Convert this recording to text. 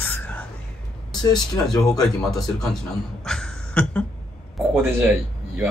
正式な情報解禁待たせる感じなんなの？ここでじゃあ言わ。